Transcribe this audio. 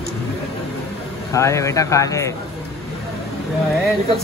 खा ले बेटा खा ले।